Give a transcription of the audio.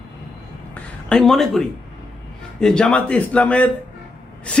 আমি মনে করি যে জামাতে ইসলামের।